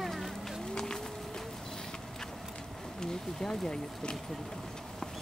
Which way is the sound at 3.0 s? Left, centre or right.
Centre.